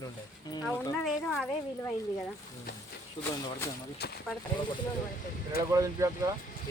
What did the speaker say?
ఆ ఉన్నదేదో అదే విలువైంది కదా. చూద్దాం, ఇంకా పడుతుంది మరి. పడతాయి, 2 కిలోలు పడతాయి. పిల్లలకు కూడా తినిపించచ్చు కదా.